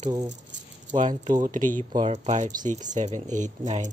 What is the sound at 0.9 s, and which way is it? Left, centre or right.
Speech, right.